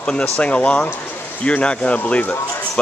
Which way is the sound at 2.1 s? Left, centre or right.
Left.